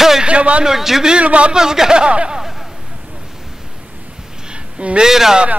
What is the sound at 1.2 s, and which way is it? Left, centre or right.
Speech, right.